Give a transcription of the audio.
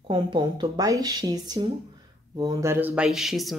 Com ponto baixíssimo, vou andar os baixíssimos.